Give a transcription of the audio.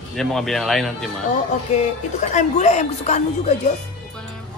Dia mau ngambil yang lain nanti, Ma. Oh, oke. Itu kan ayam gulai, ayam kesukaanmu juga, Jos. Bukan ayam.